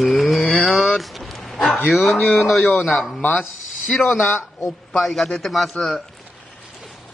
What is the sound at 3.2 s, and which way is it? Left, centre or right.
Speech, left.